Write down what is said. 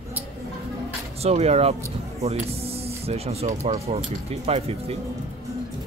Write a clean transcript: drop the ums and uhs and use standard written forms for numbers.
So we are up for this session so far 450, 550.